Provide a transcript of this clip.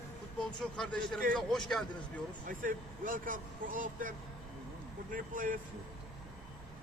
Futbolcu kardeşlerimize hoş geldiniz diyoruz. I say welcome for all of them, for the new players.